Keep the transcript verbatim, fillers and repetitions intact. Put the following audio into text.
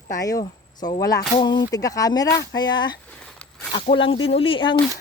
Tayo. So wala akong tiga-camera, kaya ako lang din uli ang.